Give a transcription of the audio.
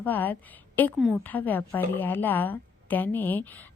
गावात एक मोठा व्यापारी आला. त्याने.